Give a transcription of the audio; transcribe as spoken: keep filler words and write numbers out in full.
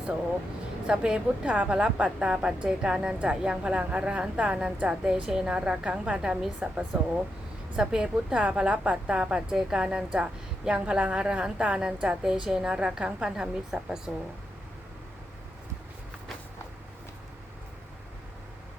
โส สพเพพุทธาภลปัตตาปัจเจกานันจะยังพลังอรหันตานันจะเตเชนะรักขังพันธมิสัพพโสสพเพพุทธาภลปัตตาปัจเจกานันจะยังพลังอรหันตานันจะเตเชนะรักขังพันธมิสัพพโส